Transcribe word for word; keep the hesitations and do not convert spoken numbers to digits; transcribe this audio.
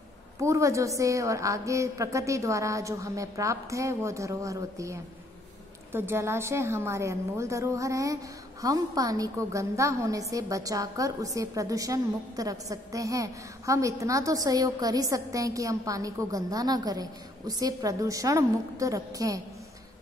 पूर्वजों से और आगे प्रकृति द्वारा जो हमें प्राप्त है वो धरोहर होती है। तो जलाशय हमारे अनमोल धरोहर हैं। हम पानी को गंदा होने से बचाकर उसे प्रदूषण मुक्त रख सकते हैं। हम इतना तो सहयोग कर ही सकते हैं कि हम पानी को गंदा ना करें, उसे प्रदूषण मुक्त रखें।